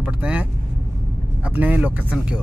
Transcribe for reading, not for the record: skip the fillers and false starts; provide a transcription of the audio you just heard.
बढ़ते हैं अपने लोकेशन की ओर।